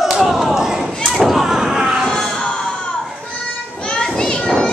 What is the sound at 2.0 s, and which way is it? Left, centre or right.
Music, centre.